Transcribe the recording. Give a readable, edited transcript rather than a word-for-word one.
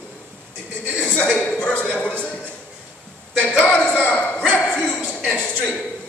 It didn't say person, that's what it said. That God is our refuge and strength.